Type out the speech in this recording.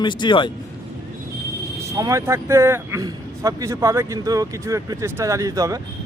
মিষ্টি হয়। সময় থাকতে সব কিছু পাবে, কিন্তু কিছু একটু চেষ্টা চালিয়ে যেতে হবে।